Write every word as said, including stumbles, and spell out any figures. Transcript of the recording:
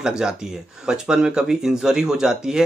लग जाती है, बचपन में कभी इंजरी हो जाती है।